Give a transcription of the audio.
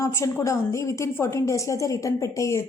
Option కూడా ఉంది. With in 14 డేస్లో అయితే రిటర్న్ పెట్టేయచ్చు.